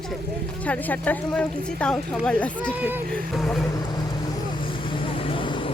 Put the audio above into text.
7:30টার সময় উঠেছি, তাও সবার লাস্টে।